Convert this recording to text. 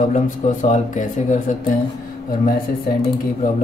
Problems को solve कैसे कर सकते हैं और मैसेज सेंडिंग की प्रॉब्लम।